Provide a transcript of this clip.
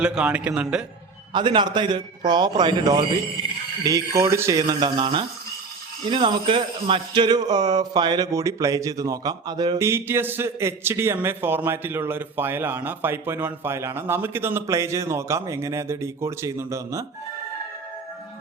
കാണിക്കുന്നുണ്ട്. അതിനർത്ഥം ഇത് പ്രോപ്പറായിട്ട് ഡോൾബി ഡീകോഡ് ചെയ്യുന്നുണ്ടെന്നാണ്. ഇനി നമുക്ക് മറ്റൊരു ഫയൽ കൂടി പ്ലേ ചെയ്ത് നോക്കാം. അത് DTS HDMA ഫോർമാറ്റിലുള്ള ഒരു ഫയലാണ്, 5.1 ഫയലാണ്. നമുക്കിതൊന്ന് പ്ലേ ചെയ്ത് നോക്കാം എങ്ങനെ അത് ഡീകോഡ് ചെയ്യുന്നുണ്ടെന്ന്.